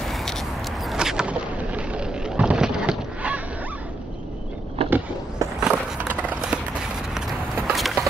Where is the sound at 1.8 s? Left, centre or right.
Centre.